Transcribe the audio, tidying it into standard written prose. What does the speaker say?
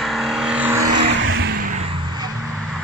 (no speech)